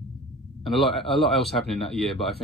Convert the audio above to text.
And a lot else happened in that year, but I think